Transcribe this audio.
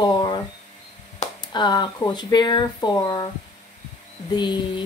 For Coach Veer for the